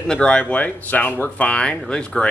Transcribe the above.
In the driveway, sound worked fine, everything's great.